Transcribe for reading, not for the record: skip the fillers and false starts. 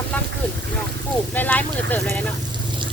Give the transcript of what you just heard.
กำลังขึ้นพี่น้องปลูกได้หลายมือเติบเลยเนาะ